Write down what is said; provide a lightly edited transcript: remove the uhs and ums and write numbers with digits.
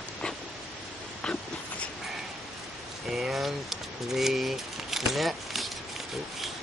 And the next, oops.